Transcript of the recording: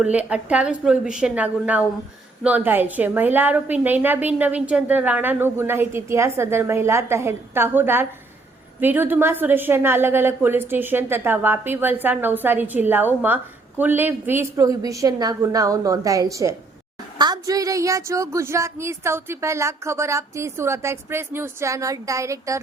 કુલ્લે 28 પ્રોહિબિશનના ગુનાઓ નોંધાયેલ છે. મહિલા આરોપી નૈનાબેન નવીનચંદ્ર રાણાનો ગુનાહિત ઇતિહાસ. સદર મહિલા તાહોદાર વિરુદ્ધમાં સુરત શહેરના અલગ અલગ પોલીસ સ્ટેશન તથા વાપી, વલસાડ, નવસારી જિલ્લાઓમાં કુલ્લે 20 પ્રોહિબિશનના ગુનાઓ નોંધાયેલ છે. આપ જોઈ રહ્યા છો ગુજરાતની સૌથી પહેલા ખબર આપતી Surat express news channel. Director.